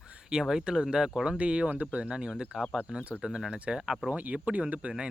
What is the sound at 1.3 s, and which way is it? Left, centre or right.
Speech, right.